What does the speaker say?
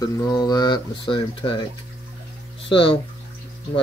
And all that in the same tank. So,